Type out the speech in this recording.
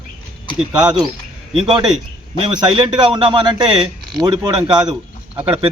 ఇది కాదు. ఇంకోటి, మేము సైలెంట్గా ఉన్నామనంటే ఓడిపోవడం కాదు. అక్కడ.